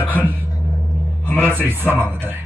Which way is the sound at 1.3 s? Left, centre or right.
Right.